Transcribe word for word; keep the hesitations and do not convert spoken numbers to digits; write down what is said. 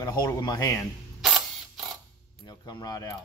I'm gonna hold it with my hand and they'll come right out.